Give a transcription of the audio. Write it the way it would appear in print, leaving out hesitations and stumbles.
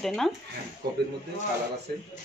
না? হ্যাঁ, কপির মধ্যে কালার আছে।